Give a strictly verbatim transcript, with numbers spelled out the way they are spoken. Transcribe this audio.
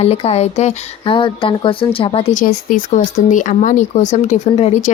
మల్లిక అయితే తన కోసం చపాతీ చేసి తీసుకువస్తుంది. అమ్మ, నీ కోసం టిఫిన్ రెడీ.